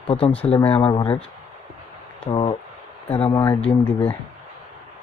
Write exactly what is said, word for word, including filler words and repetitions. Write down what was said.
প্রথম ছেলে মেয়ে আমার ঘরের। তো এরা মনে হয় ডিম দিবে।